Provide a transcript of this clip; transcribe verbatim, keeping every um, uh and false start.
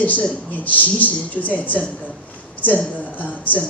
设里面，其实就在整个整个呃整。